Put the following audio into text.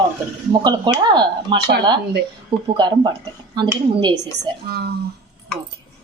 ఉంటుంది. ముక్కలకు కూడా మసాలా, ఉప్పు కారం పడతాయి, అందుకని ముందే వేసేసారు. ఓకే.